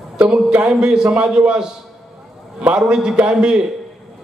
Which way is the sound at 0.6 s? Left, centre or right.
Centre.